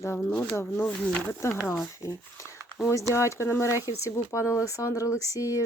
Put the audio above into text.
Давно-давно в ній, в етнографії. Ось дядько на Мерехівці був пан Олександр Олексійович.